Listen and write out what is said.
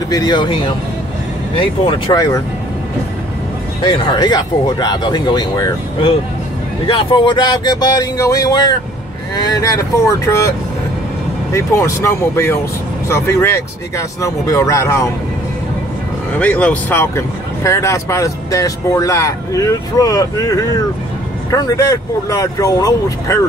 The video of him. And he pulling a trailer. He in a hurry. He got four-wheel drive though. He can go anywhere. You got four-wheel drive, good buddy? You can go anywhere. And that a Ford truck. He pulling snowmobiles. So if he wrecks, he got a snowmobile right home. Meatloaf's talking. Paradise by the dashboard light. It's right here. Turn the dashboard lights on. I want paradise.